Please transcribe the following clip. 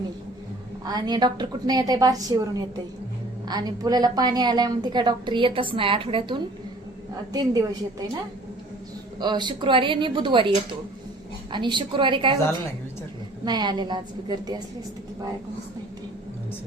आणि डॉक्टर कुठनं येत आहे? बार्शीवरून येत आहे. आणि पुलाला पाणी आलंय म्हणून ते काय डॉक्टर येतच नाही. आठवड्यातून 3 दिवस येत आहे ना, शुक्रवारी आणि बुधवारी येतो. आणि शुक्रवारी काय होत झालं नाही का विचारलं? नाही आलेला आज बी. गर्दी असली असते की बाहेर कोणच नाही ते. माणसं.